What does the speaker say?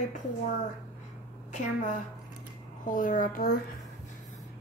Poor camera holder upper.